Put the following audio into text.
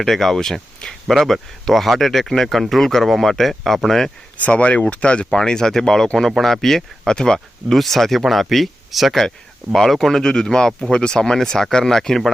Attack આવશે, બરાબર? તો હાર્ટ એટેકને કંટ્રોલ કરવા માટે આપણે સવારે ઉઠતા જ પાણી સાથે બાળકોને પણ આપીએ અથવા દૂધ સાથે પણ આપી શકાય. બાળકોને જો દૂધમાં આપવું હોય તો સામાન્ય સાકર નાખીને પણ.